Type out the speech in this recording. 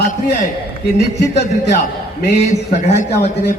खात्री आहे की निश्चितरित्या मी सगळ्यांच्या वतीने.